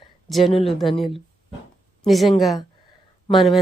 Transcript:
జనులు ధన్యులు. నిజంగా మనం.